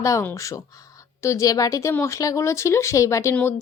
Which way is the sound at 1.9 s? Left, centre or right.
Left.